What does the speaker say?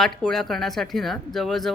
8 पोळ्या करण्यासाठी ना जवळजवळ.